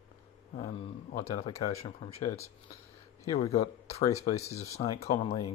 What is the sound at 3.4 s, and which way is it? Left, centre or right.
Speech, left.